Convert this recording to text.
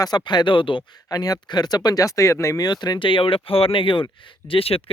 असा फायदा होतो आणि ह्यात खर्च पण जास्त येत नाही. मिओथ्रेनच्या एवढ्या फवारण्या घेऊन जे शेतकरी.